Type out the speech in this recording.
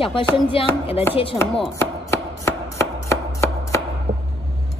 小块生姜，给它切成末。